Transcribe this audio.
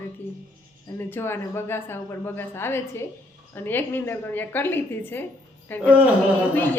નથી. અને જો આને બગાસા ઉપર બગાસા આવે છે અને એક નીંદર તો અહીંયા કરી લીધી છે, કારણ કે હુઈ.